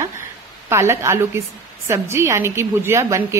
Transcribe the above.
पालक आलू की सब्जी यानी कि भुजिया बन के।